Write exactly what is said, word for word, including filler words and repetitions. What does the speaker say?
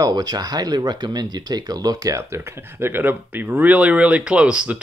which I highly recommend you take a look at. They're, they're gonna be really, really close, the